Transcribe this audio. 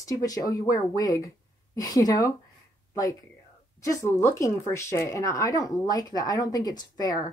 Stupid shit. Oh, you wear a wig, you know? Like, just looking for shit. And I don't like that. I don't think it's fair.